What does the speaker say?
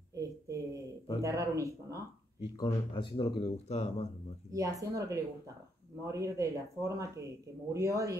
Enterrar un hijo, ¿no? Y haciendo lo que le gustaba más, me imagino. Y haciendo lo que le gustaba. Morir de la forma que murió,